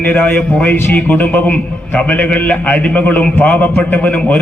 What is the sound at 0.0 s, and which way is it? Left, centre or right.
A man's voice, left.